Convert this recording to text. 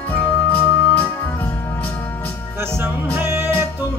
कसम है।